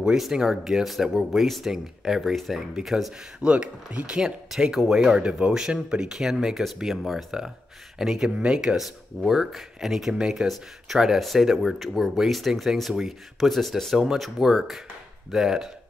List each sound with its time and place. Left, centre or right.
0.2 s speech: centre
3.3 s speech: right
5.1 s speech: right; by 7.2 s centre
7.2 s speech: centre
8.7 s speech: centre